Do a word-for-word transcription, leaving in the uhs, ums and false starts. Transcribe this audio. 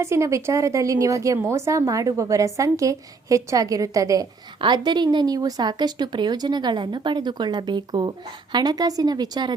ಹಣಕಾಸಿನ ವಿಚಾರದಲ್ಲಿ ನಿಮಗೆ ಮೋಸ ಮಾಡುವವರ ಸಂಖ್ಯೆ ಹೆಚ್ಚಾಗಿರುತ್ತದೆ. ಆದ್ದರಿಂದ ನೀವು ಸಾಕಷ್ಟು ಪ್ರಯೋಜನಗಳನ್ನು ಪಡೆದುಕೊಳ್ಳಬೇಕು. ಹಣಕಾಸಿನ ವಿಚಾರ.